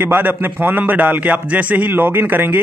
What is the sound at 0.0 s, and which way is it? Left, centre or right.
A man's voice, right.